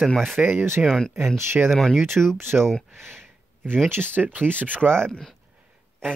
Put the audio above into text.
And my failures here and share them on YouTube. So if you're interested, please subscribe. And